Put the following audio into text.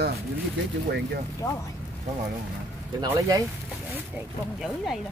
Dính cái giấy chủ quyền chưa? Có rồi. Có rồi luôn hả? Chừng nào lấy giấy? Giấy thì còn giữ đây.